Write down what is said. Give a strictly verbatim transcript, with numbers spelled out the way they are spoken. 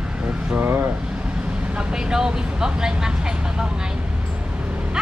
없어. ដល់ពេលដូរពីសបុកលែងបានឆែកមើលបងថ្ងៃ។